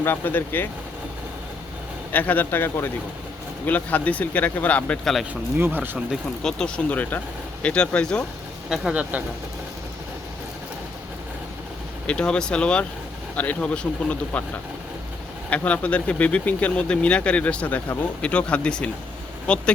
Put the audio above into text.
আমরা আপনাদেরকে 1000 টাকা করে দিব। এগুলো খাদ্য সিল্কের একেবারে update collection, new version. দেখুন কত সুন্দর এটা। এটার প্রাইসও 1000 টাকা। এটা হবে সালোয়ার আর এটা হবে সম্পূর্ণ দুপাট্টা। এখন আপনাদেরকে বেবি পিঙ্কের মধ্যে মিনাকারি ড্রেসটা দেখাবো। এটাও খাদ্য সিল্ক। প্রত্যেক।